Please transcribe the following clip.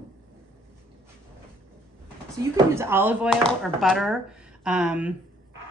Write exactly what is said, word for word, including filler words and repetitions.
So you can use olive oil or butter. Um,